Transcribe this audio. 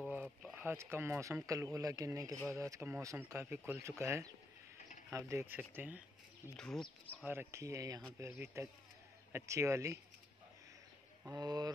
तो आज का मौसम, कल ओला गिरने के बाद आज का मौसम काफ़ी खुल चुका है। आप देख सकते हैं धूप आ रखी है यहाँ पे अभी तक अच्छी वाली। और।